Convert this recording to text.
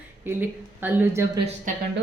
ಇಲ್ಲಿ ಹಲ್ಲುಜ್ಜ ಬ್ರಷ್ ತಗೊಂಡು.